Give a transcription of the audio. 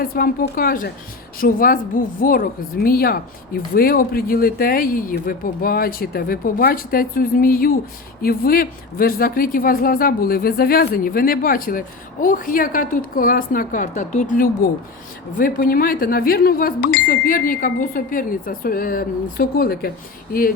Вам покаже, що у вас був ворог, змія, і ви оприділите її, ви побачите цю змію, і ви ж закриті у вас глаза були, ви зав'язані, ви не бачили. Ох, яка тут класна карта, тут любов. Ви розумієте, навірно, у вас був соперник або соперниця, соколики. І